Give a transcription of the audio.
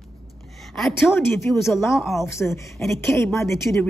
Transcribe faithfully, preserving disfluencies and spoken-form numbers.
I told you if you was a law officer and it came out that you didn't